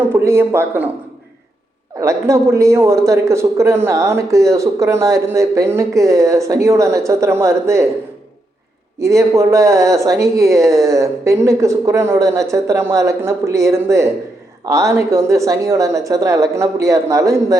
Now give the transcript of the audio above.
புள்ளியும் பார்க்கணும். லக்ன புள்ளியும் ஒருத்தருக்கு சுக்கிரன், ஆணுக்கு சுக்கிரனாக இருந்து பெண்ணுக்கு சனியோட நட்சத்திரமாக இருந்து, இதே போல் சனிக்கு பெண்ணுக்கு சுக்கிரனோட நட்சத்திரமாக லக்ன புள்ளி இருந்து ஆணுக்கு வந்து சனியோட நட்சத்திரம் லக்ன புள்ளியாக இருந்தாலும் இந்த